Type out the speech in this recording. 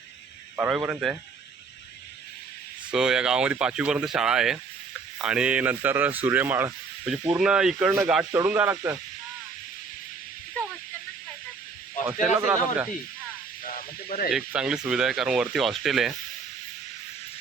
12वीपर्यंत आहे. सो या गावामध्ये पाचवीपर्यंत शाळा आहे आणि नंतर सूर्यमाळ, म्हणजे पूर्ण इकडनं घाट चढून जावं लागतं. हॉस्टेललाच राहतात का? म्हणजे बरं आहे. एक चांगली सुविधा आहे, कारण वरती हॉस्टेल आहे.